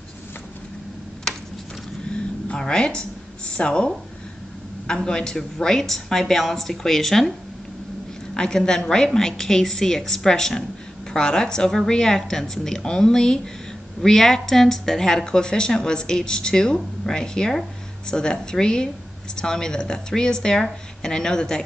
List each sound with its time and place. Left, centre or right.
2.0 s a sound: centre
4.8 s a woman's voice: centre
8.4 s a woman's voice: centre